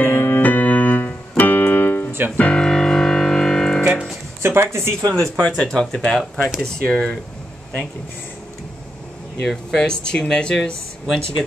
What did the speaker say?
Down. And jump down. Okay? So practice each one of those parts I talked about. Practice your, thank you, your first two measures. Once you get